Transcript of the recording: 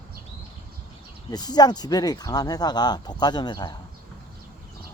이제 시장 지배력이 강한 회사가 독과점 회사야.